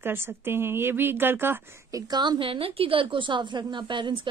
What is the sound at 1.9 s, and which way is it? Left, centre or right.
A woman's voice, right.